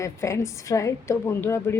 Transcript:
French fry. তো বন্ধুরা, video.